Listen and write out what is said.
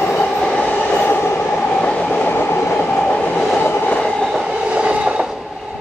(no speech)